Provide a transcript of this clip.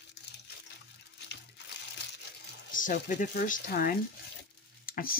So for the first time, I